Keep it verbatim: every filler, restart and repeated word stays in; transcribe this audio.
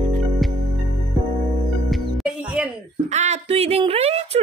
A tui ding rei chu.